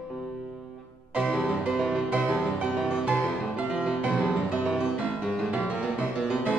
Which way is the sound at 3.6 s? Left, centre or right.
Centre.